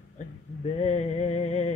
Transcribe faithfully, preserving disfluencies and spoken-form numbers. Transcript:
Be.